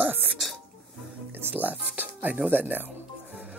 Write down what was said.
Left. It's left. I know that now.